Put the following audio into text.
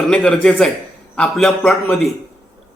करणे गरजेचं आहे आपल्या प्लॉटमध्ये.